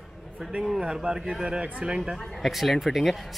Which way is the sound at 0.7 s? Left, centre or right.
Centre.